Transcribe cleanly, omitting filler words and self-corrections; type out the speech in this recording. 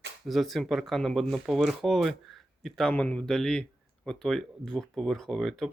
За цим парканом одноповерховий, і там он вдалі отой двохповерховий. Тобто